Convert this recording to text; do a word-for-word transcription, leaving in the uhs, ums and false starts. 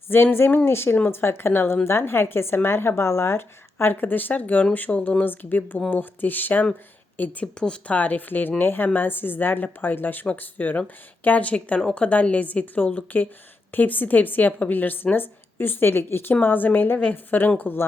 Zemzem'in Neşeli Mutfak kanalımdan herkese merhabalar. Arkadaşlar, görmüş olduğunuz gibi bu muhteşem eti puf tariflerini hemen sizlerle paylaşmak istiyorum. Gerçekten o kadar lezzetli oldu ki tepsi tepsi yapabilirsiniz. Üstelik iki malzemeyle ve fırın kullan.